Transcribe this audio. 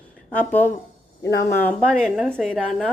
அப்போது நம்ம அம்பாள் என்ன செய்கிறான்னா,